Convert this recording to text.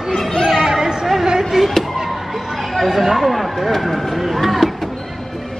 Yeah, that's what I did. There's another one up there if you want to see.